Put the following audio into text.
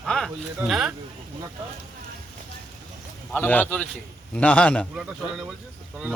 ভালো মাছ ধরেছি। না না।